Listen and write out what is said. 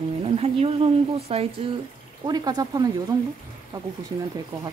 경우에는 한 이 정도 사이즈, 꼬리까지 합하면 이 정도? 라고 보시면 될 것 같아요.